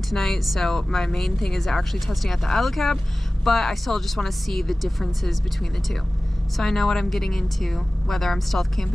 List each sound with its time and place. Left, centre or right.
0.1 s speech: centre
6.5 s speech: centre